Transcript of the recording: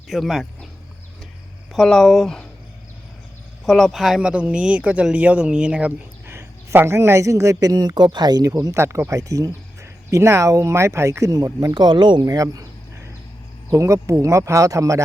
เยอะมาก พอเราพายมาตรงนี้ก็จะเลี้ยวตรงนี้นะครับ ฝั่งข้างในซึ่งเคยเป็นกอไผ่นี่ผมตัดกอไผ่ทิ้ง ปีหน้าเอาไม้ไผ่ขึ้นหมดมันก็โล่งนะครับ ผมก็ปลูกมะพร้าวธรรมดา